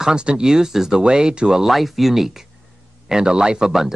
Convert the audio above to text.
Constant use is the way to a life unique and a life abundant.